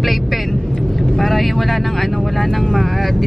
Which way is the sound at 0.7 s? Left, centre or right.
Centre.